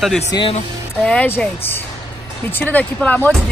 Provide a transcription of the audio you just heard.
Tá descendo. É, gente. Me tira daqui, pelo amor de Deus.